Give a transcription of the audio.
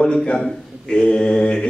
Eólica.